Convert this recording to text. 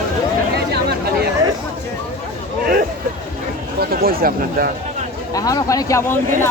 কত কইছে আপনারটা? এখন ওখানে কেমন দিন।